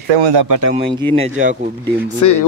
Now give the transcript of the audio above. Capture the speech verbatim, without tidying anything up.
Sasa unaweza pata mwingine jo akudimbue. Si.